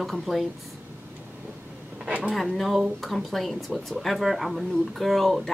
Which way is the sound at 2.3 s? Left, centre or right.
Centre.